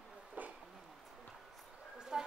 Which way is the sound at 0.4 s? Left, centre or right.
Right.